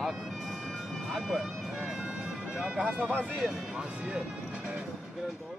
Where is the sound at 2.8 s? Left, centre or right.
Right.